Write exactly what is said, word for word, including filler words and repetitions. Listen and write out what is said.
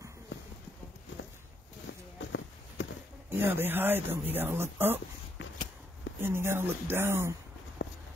Yeah, they hide them. You gotta look up and you gotta look down.